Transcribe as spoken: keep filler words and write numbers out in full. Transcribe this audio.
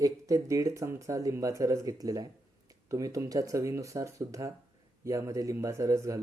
एक ते दीड चमचा लिंबाचा रस घेतलेला आहे. तुम्ही तुमच्या चवीनुसार सुद्धा यामध्ये लिंबाचा रस घालू.